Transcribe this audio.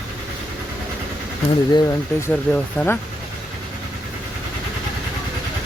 ನೋಡಿ, ಇದೇ ವೆಂಕಟೇಶ್ವರ ದೇವಸ್ಥಾನ.